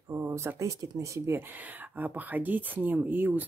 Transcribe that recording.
затестить на себе, походить с ним и узнать.